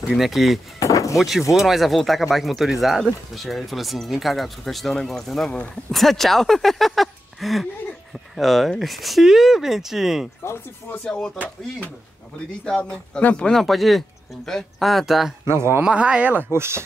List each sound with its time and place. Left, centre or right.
0.1 s speech: centre
0.7 s a sound: left
1.1 s speech: centre
10.4 s speech: left
11.1 s a man's voice: centre
12.6 s a man's voice: centre
13.5 s speech: centre
15.4 s speech: right
15.8 s speech: centre
16.5 s speech: right